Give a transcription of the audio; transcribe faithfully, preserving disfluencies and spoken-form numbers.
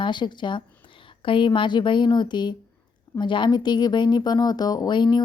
नाशिकच्या. काही माझी बहीण होती, म्हणजे आम्ही तिघी बहिणी पण होतो, वहिनी.